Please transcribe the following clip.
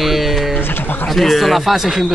Adesso la fase 5.